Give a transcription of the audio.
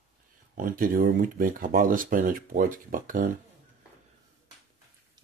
O interior muito bem acabado, esse painel de porta que bacana.